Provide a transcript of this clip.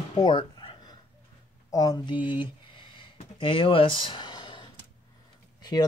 Port on the AOS here.